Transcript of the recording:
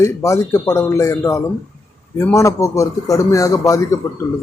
பாதிக்கப்படவில்லை என்றாலும் விமான போக்குவரத்து கடுமையாக பாதிக்கப்பட்டுள்ளது.